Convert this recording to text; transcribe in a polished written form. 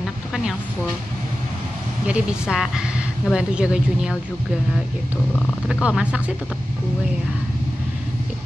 Enak tuh kan yang full. Jadi bisa ngebantu jaga Juniel juga gitu loh. Tapi kalau masak sih tetap gue ya.